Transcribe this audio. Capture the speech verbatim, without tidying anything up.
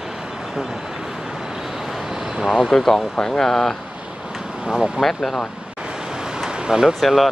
Nó cứ còn khoảng một mét nữa thôi là nước sẽ lên.